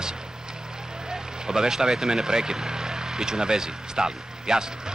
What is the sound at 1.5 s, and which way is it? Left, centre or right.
Speech, centre.